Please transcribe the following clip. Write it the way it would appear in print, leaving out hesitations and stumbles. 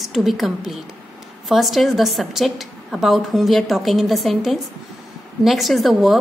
To be complete. First is the subject about whom we are talking in the sentence. Next is the verb.